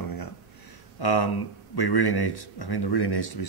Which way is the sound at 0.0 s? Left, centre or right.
Left.